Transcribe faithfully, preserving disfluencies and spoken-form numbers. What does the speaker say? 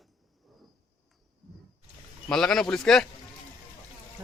মারলা কেন পুলিশকে?